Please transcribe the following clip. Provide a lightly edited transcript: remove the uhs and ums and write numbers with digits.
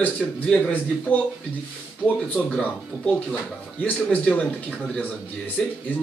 Две грозди по 500 грамм, по полкилограмма. Если мы сделаем таких надрезов 10, из